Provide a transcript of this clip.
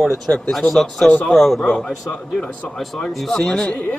A trip. This will look so throwed, bro. I saw, dude. I saw your stuff. You seen it? Yeah.